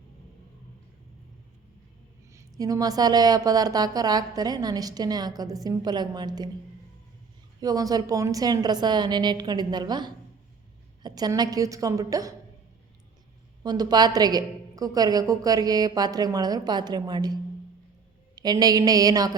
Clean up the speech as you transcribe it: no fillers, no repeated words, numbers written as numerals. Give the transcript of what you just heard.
ಇನ್ನು ಮಸಾಲೆ ಪದಾರ್ಥ ಹಾಕೋರು ಹಾಕ್ತಾರೆ, ನಾನು ಇಷ್ಟೇ ಹಾಕೋದು, ಸಿಂಪಲಾಗಿ ಮಾಡ್ತೀನಿ. ಇವಾಗ ಒಂದು ಸ್ವಲ್ಪ ಹುಣ್ಸೆಹಣ್ಣು ರಸ ನೆನೆ ಇಟ್ಕೊಂಡಿದ್ನಲ್ವ, ಅದು ಚೆನ್ನಾಗಿ ಕಿವುಚ್ಕೊಂಬಿಟ್ಟು ಒಂದು ಪಾತ್ರೆಗೆ, ಕುಕ್ಕರ್ಗೆ ಪಾತ್ರೆಗೆ ಮಾಡಿದ್ರು ಪಾತ್ರೆಗೆ ಮಾಡಿ, ಎಣ್ಣೆ ಗಿಣ್ಣೆ ಏನು.